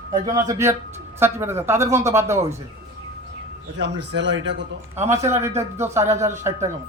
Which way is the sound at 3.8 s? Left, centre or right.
Right.